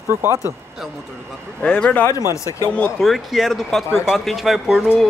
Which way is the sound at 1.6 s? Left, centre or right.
Centre.